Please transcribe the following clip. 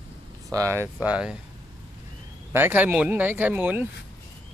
ใส่ใส่ ไหนใครหมุนไหนใครหมุน